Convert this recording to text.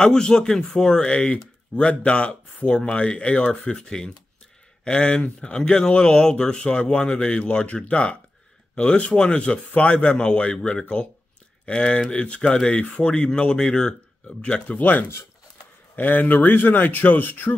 I was looking for a red dot for my AR-15, and I'm getting a little older, so I wanted a larger dot. Now this one is a 5 MOA reticle, and it's got a 40 millimeter objective lens. And the reason I chose True